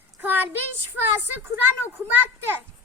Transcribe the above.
Kalbin şifası Kur'an okumaktır.